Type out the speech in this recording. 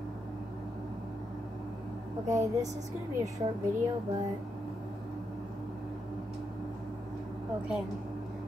Okay, this is going to be a short video, but okay.